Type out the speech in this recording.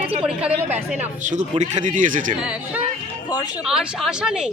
পরীক্ষা দেবো, ব্যাস না। শুধু পরীক্ষা দিতে এসেছেন? আর আশা নেই।